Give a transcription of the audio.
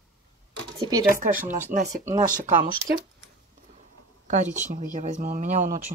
Теперь раскрашим наши камушки. Коричневый я возьму. У меня он очень